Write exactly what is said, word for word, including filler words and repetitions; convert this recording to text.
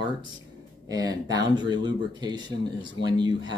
Parts. And boundary lubrication is when you have